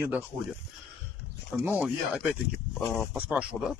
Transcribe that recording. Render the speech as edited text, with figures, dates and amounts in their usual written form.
Доходят. Но я опять-таки поспрашивал, да,